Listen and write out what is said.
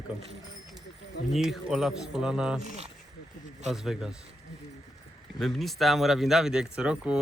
Mnich Olaf z Polana, Las Vegas. Bębnista Morawin Dawid, jak co roku.